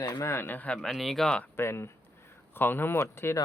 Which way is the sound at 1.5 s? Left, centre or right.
Left.